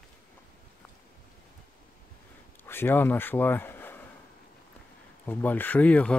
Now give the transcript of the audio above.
Вся она шла в большие.